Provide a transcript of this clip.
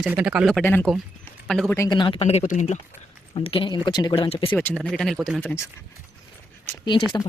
ఎందుకంటే కాలువలో పడ్డాను అనుకో, పండుగ పూట ఇంకా నాకు పండుగ అయిపోతుంది ఇంట్లో. అందుకే ఎందుకు వచ్చింది గొడవ అని చెప్పేసి వచ్చిందని రిటర్న్ వెళ్ళిపోతున్నాను ఫ్రెండ్స్. ఏం చేస్తాం?